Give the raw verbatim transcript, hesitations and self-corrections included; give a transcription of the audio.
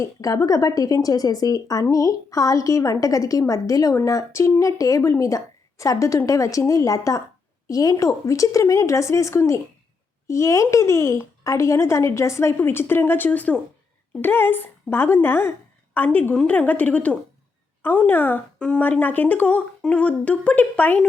గబగబా టిఫిన్ చేసేసి అన్నీ హాల్కి వంటగదికి మధ్యలో ఉన్న చిన్న టేబుల్ మీద సర్దుతుంటే వచ్చింది లత. ఏంటో విచిత్రమైన డ్రెస్ వేసుకుంది. ఏంటిది అడిగాను దాని డ్రెస్ వైపు విచిత్రంగా చూస్తూ. డ్రెస్ బాగుందా అంది గుండ్రంగా తిరుగుతూ. అవునా, మరి నాకెందుకో నువ్వు దుప్పటి పైన.